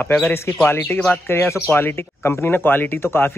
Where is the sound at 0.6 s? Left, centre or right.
Left.